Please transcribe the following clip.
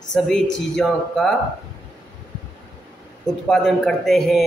सभी चीज़ों का उत्पादन करते हैं।